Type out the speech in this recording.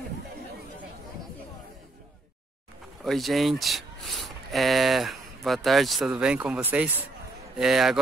Oi, gente. Boa tarde, tudo bem com vocês? Agora.